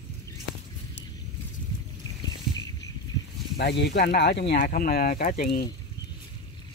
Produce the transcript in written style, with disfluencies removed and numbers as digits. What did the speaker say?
Bà dì của anh nó ở trong nhà không là cả chừng.